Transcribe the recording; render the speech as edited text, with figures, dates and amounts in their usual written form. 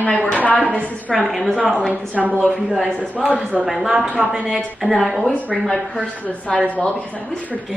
My work bag, this is from Amazon. I'll link this down below for you guys as well. It has my laptop in it. And then I always bring my purse to the side as well because I always forget.